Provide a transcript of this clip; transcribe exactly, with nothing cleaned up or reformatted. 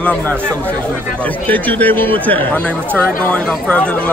Alumni Association is about. State your name one more time. My name is Terry Goins. I'm president of